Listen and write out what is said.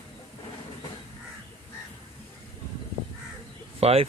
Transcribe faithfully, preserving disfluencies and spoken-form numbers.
Five.